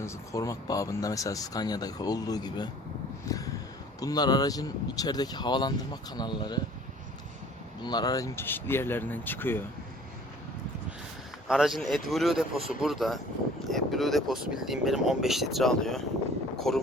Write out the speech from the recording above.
Korumak babında mesela Scania'daki olduğu gibi. Bunlar aracın içerideki havalandırma kanalları. Bunlar aracın çeşitli yerlerinden çıkıyor. Aracın AdBlue deposu burada. AdBlue deposu bildiğim benim 15 litre alıyor.